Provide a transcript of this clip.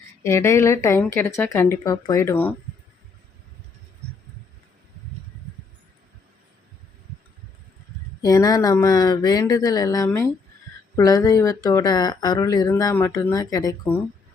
இடையில டைம் கிடைச்சா கண்டிப்பாக போயிடுவோம். ஏன்னா நம்ம வேண்டுதல் எல்லாமே குலதெய்வத்தோட அருள் இருந்தால் மட்டும்தான் கிடைக்கும்.